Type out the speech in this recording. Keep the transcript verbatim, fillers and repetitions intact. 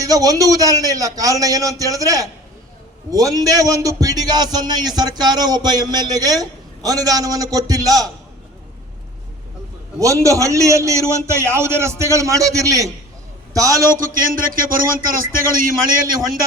ಒಂದು ಉದಾಹರಣೆ ಇಲ್ಲ. ಕಾರಣ ಏನು ಅಂತ ಹೇಳಿದ್ರೆ, ಒಂದೇ ಒಂದು ಪಿಡಿಗಾಸನ್ನ ಈ ಸರ್ಕಾರ ಒಬ್ಬ ಎಂ ಎಲ್ ಎಗೆ ಅನುದಾನವನ್ನು ಕೊಟ್ಟಿಲ್ಲ. ಒಂದು ಹಳ್ಳಿಯಲ್ಲಿ ಇರುವಂತ ಯಾವುದೇ ರಸ್ತೆಗಳು ಮಾಡೋದಿರ್ಲಿ, ತಾಲೂಕು ಕೇಂದ್ರಕ್ಕೆ ಬರುವಂತ ರಸ್ತೆಗಳು ಈ ಮಳೆಯಲ್ಲಿ ಹೊಂಡ.